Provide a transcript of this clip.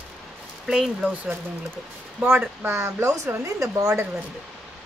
Plain blouse வருது உங்களுக்கு. Border ப்ளவுஸில் வந்து இந்த பார்டர் வருது.